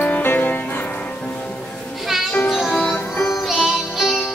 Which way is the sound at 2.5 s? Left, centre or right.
Centre.